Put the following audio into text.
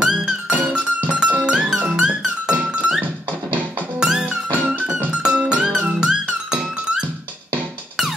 (no speech)